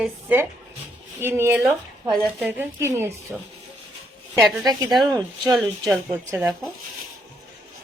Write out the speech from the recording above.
এসছে, কি নিয়ে এলো বাজার থেকে? কি নিয়ে এসছো? ট্যাটুটা কি দারুণ উজ্জ্বল উজ্জ্বল করছে দেখো।